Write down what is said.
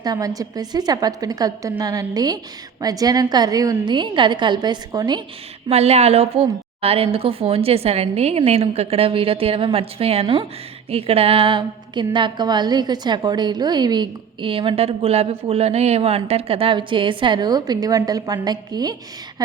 అని చెప్పేసి చపాతి పిండి కలుపుతున్నానండి. మధ్యాహ్నం కర్రీ ఉంది, ఇంకా అది కలిపేసుకొని మళ్ళీ ఆలోపు వారు ఎందుకో ఫోన్ చేశారండి. నేను ఇంకక్కడ వీడియో తీయడమే మర్చిపోయాను. ఇక్కడ కింద అక్క వాళ్ళు ఇక్కడ చకోడీలు, ఇవి ఏమంటారు గులాబీ పూలను ఏమో అంటారు కదా, అవి చేశారు పిండి వంటలు పండక్కి.